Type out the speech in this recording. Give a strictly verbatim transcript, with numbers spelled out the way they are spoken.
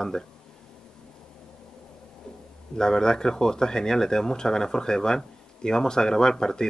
La verdad es que el juego está genial, le tengo muchas ganas a Forged Bank y vamos a grabar partido.